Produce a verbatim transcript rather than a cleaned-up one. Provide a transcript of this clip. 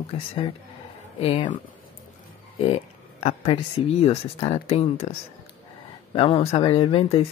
Que ser eh, eh, apercibidos, estar atentos. Vamos a ver el veinte.